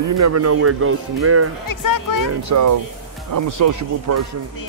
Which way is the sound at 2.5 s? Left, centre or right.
Right.